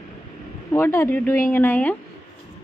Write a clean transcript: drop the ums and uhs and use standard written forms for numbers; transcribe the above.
What are you doing, Anaya?